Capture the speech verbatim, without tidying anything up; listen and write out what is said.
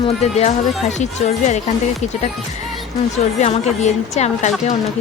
মধ্যে দেওয়া হবে খাসির চর্বি, আর এখান থেকে কিছুটা চর্বি আমাকে দিয়ে দিচ্ছে, আমি কালকে অন্য।